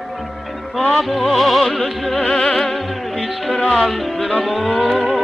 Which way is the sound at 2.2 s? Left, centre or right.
Left.